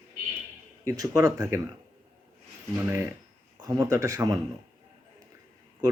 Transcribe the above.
কিছু করার থাকে না, মানে ক্ষমতাটা সামান্য।